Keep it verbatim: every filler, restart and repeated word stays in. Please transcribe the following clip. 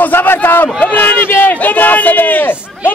Zaber tam! Do brány běž, do brány!